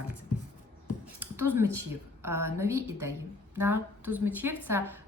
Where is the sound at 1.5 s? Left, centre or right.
Centre.